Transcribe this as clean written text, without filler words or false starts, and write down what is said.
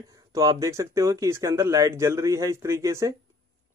तो आप देख सकते हो कि इसके अंदर लाइट जल रही है इस तरीके से।